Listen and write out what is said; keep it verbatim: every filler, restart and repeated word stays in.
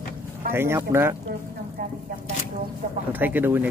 Thấy nhóc đó. Tôi thấy cái đuôi này.